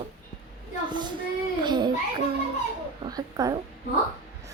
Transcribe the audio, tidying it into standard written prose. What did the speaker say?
야, 근데 100을 할까요? 뭐?